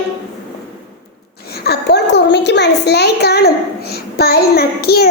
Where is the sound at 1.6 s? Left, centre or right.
Left.